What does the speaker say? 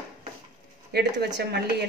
எடுத்து வச்ச மல்லி.